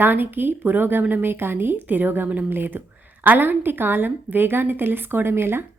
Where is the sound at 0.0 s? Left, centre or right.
Right.